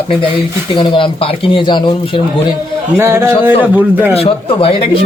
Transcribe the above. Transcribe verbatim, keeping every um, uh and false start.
আপনি দেখেন কীর্তি মনে করেন আমি পার্কে নিয়ে যান, ওরম সেরকম ঘোরেন। এটা কি না, এটা- সত্য? এটা ভুল এটা কি সত্য ভাই? এটা কি?